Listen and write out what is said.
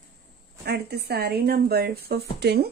அடுத்து saree number 15.